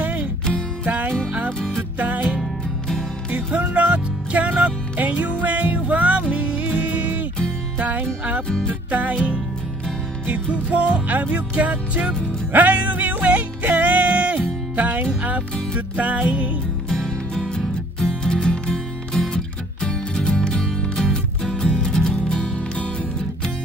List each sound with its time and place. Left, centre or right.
0.0 s music: right
2.0 s music: right
10.5 s music: right
16.9 s music: centre